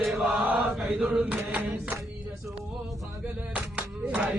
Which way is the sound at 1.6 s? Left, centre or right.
Right.